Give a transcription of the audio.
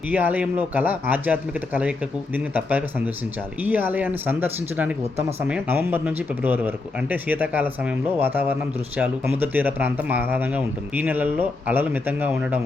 ఈ ఆలయంలో కళ, ఆధ్యాత్మికత కలయికకు దీన్ని తప్పక సందర్శించాలి. ఈ ఆలయాన్ని సందర్శించడానికి ఉత్తమ సమయం నవంబర్ నుంచి ఫిబ్రవరి వరకు. అంటే శీతాకాల సమయంలో వాతావరణం, దృశ్యాలు, సముద్ర తీర ప్రాంతం ఆహ్లాదంగా ఉంటుంది. ఈ నెలల్లో అలలు మితంగా ఉండడం.